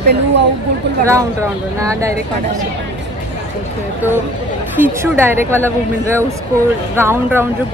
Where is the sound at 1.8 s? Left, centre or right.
Centre.